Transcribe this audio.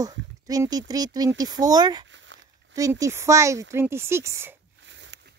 23, 24, 25, 26.